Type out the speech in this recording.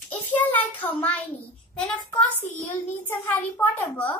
If you're like Hermione, then of course you'll need some Harry Potter books.